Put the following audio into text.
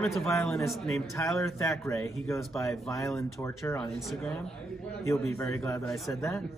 Experimental violinist named Tyler Thackwray. He goes by Violin Torture on Instagram. He'll be very glad that I said that.